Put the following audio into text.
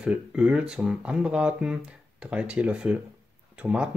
Öl zum Anbraten, 3 Teelöffel Tomaten.